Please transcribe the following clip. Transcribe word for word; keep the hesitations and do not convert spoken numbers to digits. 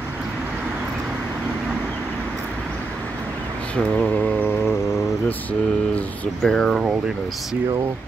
So this is a bear holding a seal.